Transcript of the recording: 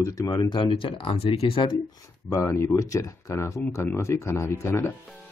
Guututti maal hin ta'an jechaadha? Answerii keessaati ba'aniiru jechaadha. Kanaafuu kan nu hafe kanaa fi kanadha.